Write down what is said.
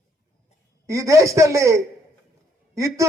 ಈ ದೇಶದಲ್ಲಿ ಇದ್ದು.